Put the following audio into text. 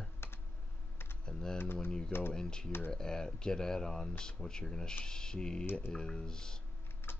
And then when you go into your get add-ons, what you're going to see is